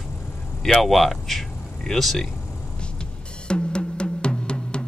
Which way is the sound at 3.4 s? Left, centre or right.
Centre.